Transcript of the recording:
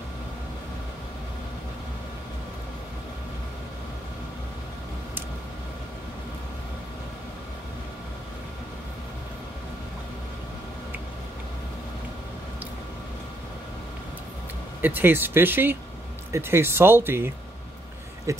It tastes fishy. It tastes salty. It